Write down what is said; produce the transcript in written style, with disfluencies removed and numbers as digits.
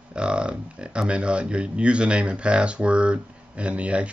Your username and password and the actual